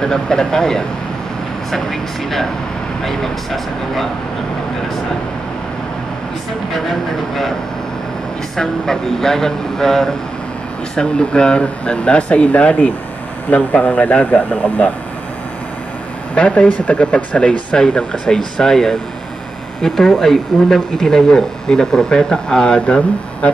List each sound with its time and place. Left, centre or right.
0.0 s speech: centre
8.5 s speech: centre; by 14.9 s left
16.3 s speech: left